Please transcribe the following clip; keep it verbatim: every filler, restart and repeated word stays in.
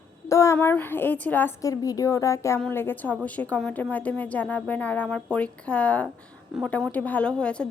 তো আমার এই ছিল আজকের ভিডিওটা, কেমন লেগেছে অবশ্যই কমেন্টের মাধ্যমে জানাবেন। আর আমার পরীক্ষা মোটামুটি ভালো হয়েছে।